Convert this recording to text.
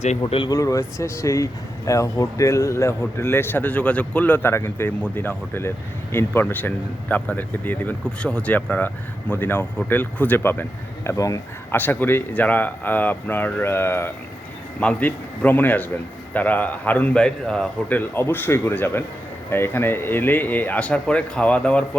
যেই হোটেলগুলো রয়েছে সেই হোটেলের সাথে যোগাযোগ করলেও তারা কিন্তু এই মদিনা হোটেলের ইনফরমেশনটা আপনাদেরকে দিয়ে দিবেন। খুব সহজে আপনারা মদিনা হোটেল খুঁজে পাবেন। এবং আশা করি যারা আপনার মালদ্বীপ ভ্রমণে আসবেন তারা হারুন ভাইয়ের হোটেল অবশ্যই ঘুরে যাবেন। এখানে এলে আসার পরে খাওয়া দাওয়ার পর।